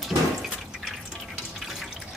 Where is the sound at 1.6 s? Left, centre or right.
Centre.